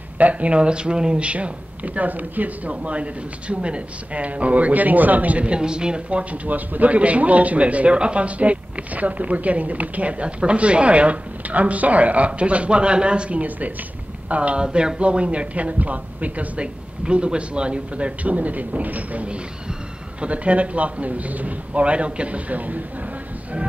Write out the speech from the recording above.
That, you know, that's ruining the show. It doesn't. The kids don't mind it. It was 2 minutes, and we're getting Oh, it was more than 2 something that can minutes. mean a fortune to us with our Dave Look, it was more than 2 minutes. They were up on stage. It's stuff that we're getting that we can't, for free. I'm sorry. I'm sorry. But what I'm asking is this. They're blowing their 10 o'clock because they blew the whistle on you for their 2-minute interview that they need for the 10 o'clock news, or I don't get the film.